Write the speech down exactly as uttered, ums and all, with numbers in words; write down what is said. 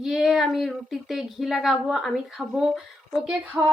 গিয়ে আমি রুটিতে ঘি লাগাবো, আমি খাবো, ওকে খাওয়া।